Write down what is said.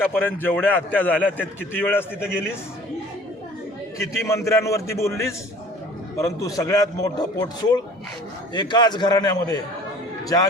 आतापर्यंत जेवढ्या हत्या झाल्या त्यात किती वेळास तिथे गेलीस, किती मंत्र्यांवरती बोललीस? परंतु सगळ्यात मोठं पोटसूळ एकाच घराण्यामध्ये ज्या.